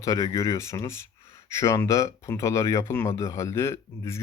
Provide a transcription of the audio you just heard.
Batarya görüyorsunuz. Şu anda puntaları yapılmadığı halde düzgün.